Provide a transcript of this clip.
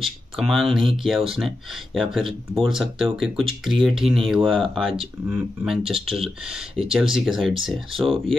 कमाल नहीं किया उसने, या फिर बोल सकते हो कि कुछ क्रिएट ही नहीं हुआ आज मैनचेस्टर चेल्सी के साइड से। सो ये।